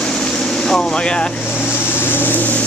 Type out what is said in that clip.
Oh my god.